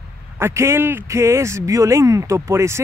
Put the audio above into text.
Aquel que es violento por